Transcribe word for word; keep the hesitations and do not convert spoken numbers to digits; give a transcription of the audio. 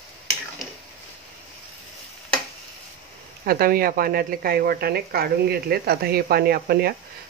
आता मी या पाण्यातले काही वाटाणे काढून घेतलेत. आता हे पाणी आपण या